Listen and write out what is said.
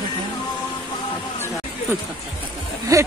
अच्छा।